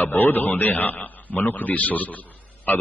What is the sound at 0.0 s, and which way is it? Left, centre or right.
A man's voice, left.